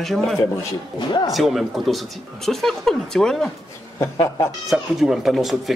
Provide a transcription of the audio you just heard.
L ap fè manje. Se ou menm, kote w soti? M sot fè kou nan Ti Wèl. Sa k pou di ou menm, pandan w sot fè.